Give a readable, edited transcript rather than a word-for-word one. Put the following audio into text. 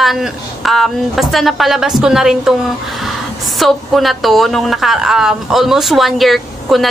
Basta napalabas ko na rin tong soap ko na to nung almost 1 year ko na.